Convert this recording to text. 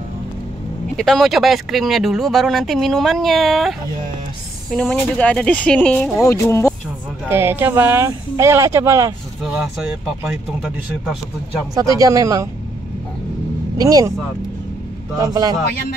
Kita mau coba es krimnya dulu, baru nanti minumannya. Yes. Minumannya juga ada di sini. Wow, jumbo. Coba guys. Oke, coba. Ayolah, cobalah. Setelah saya papa hitung tadi sekitar 1 jam. 1 jam memang. Dingin. Pelan-pelan.